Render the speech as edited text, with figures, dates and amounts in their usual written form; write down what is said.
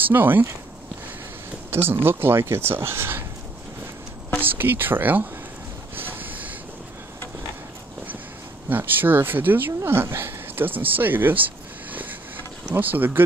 Snowing. Doesn't look like it's a ski trail. Not sure if it is or not. It doesn't say it is. Most of the good